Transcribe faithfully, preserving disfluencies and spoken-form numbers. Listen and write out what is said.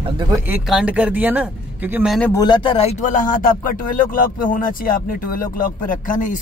अब देखो एक कांड कर दिया ना, क्योंकि मैंने बोला था राइट वाला हाथ आपका twelve O clock पे होना चाहिए, आपने twelve O clock पे रखा नहीं।